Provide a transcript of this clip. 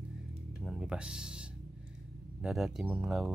dengan bebas. Dadah timun laut.